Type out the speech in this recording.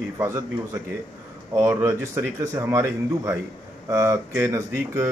हिफाजत भी हो सके। और जिस तरीके से हमारे हिंदू भाई के नज़दीक।